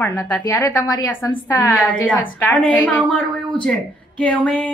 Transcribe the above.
પણ નતા ત્યારે તમારી આ સંસ્થા જે છે સ્ટાર્ટ અને એમાં અમારું એવું છે કે અમે.